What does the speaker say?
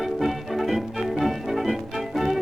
(no speech)